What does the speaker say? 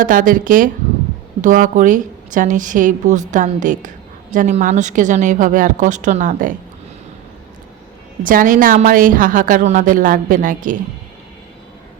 তাদেরকে দোয়া করি জানি সেই বুঝদান দিক, জানি মানুষকে যেন এভাবে আর কষ্ট না দেয়। জানি না আমার এই হাহাকার ওনাদের লাগবে নাকি।